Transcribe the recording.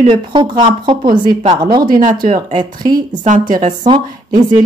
Le programme proposé par l'ordinateur est très intéressant. Les